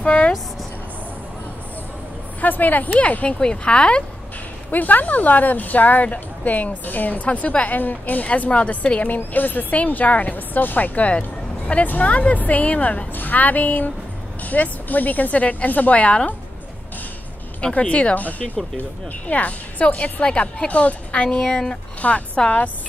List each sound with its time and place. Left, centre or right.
0.0 s speech: left
2.4 s a woman's voice: left
4.6 s speech: left
17.6 s a woman's voice: left
18.1 s a woman's voice: left; by 21.7 s centre
22.0 s a woman's voice: left